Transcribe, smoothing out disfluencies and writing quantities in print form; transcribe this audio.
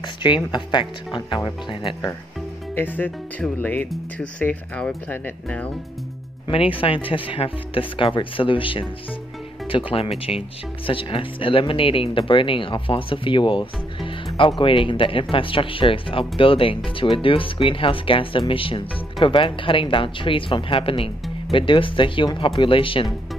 Extreme effect on our planet Earth. Is it too late to save our planet now? Many scientists have discovered solutions to climate change, such as eliminating the burning of fossil fuels, upgrading the infrastructures of buildings to reduce greenhouse gas emissions, prevent cutting down trees from happening, reduce the human population.